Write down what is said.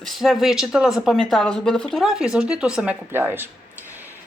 Все вичитала, запам'ятала, зробила фотографії, завжди то саме купляєш.